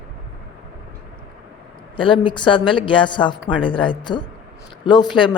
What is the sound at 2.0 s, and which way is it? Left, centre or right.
Speech, left.